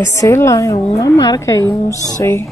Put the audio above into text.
Sei lá, é uma marca aí, não sei.